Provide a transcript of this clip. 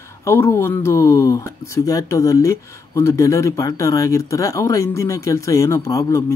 ಅವರು ಒಂದು ಸುಗ್ಯಾಟೋದಲ್ಲಿ ಒಂದು ಡೆಲಿವರಿ ಪಾರ್ಟ್ನರ್ ಆಗಿರ್ತಾರೆ. ಅವರ ಹಿಂದಿನ ಕೆಲಸ ಏನೋ ಪ್ರಾಬ್ಲಮ್.